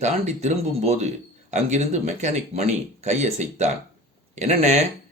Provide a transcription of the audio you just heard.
தாண்டி திரும்பும்போது அங்கிருந்து மெக்கானிக் மணி கையசைத்தான். என்னண்ணே?